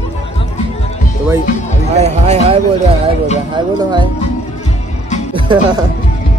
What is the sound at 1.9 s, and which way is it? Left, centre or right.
Speech, right.